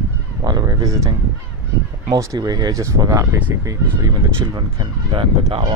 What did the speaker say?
while we're visiting. Mostly we're here just for that basically, so even the children can learn the da'wah.